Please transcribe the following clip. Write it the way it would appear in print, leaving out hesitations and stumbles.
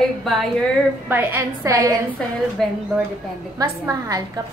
Buyer, Buy and sell. Buy and sell, vendor, depende po yan. Mas Mahal kapag